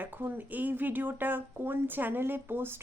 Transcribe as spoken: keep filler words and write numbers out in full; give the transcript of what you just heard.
এখন এই ভিডিওটা কোন চ্যানেলে পোস্ট।